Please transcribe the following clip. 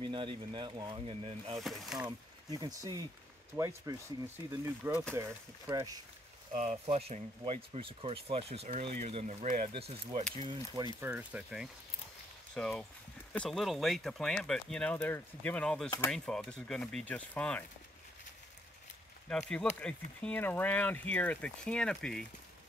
Not even that long, and then out they come. You can see it's white spruce. You can see the new growth there, the fresh flushing. White spruce, of course, flushes earlier than the red. This is what, June 21st, I think. So it's a little late to plant, but you know, they're given all this rainfall, this is going to be just fine. Now, if you pan around here at the canopy,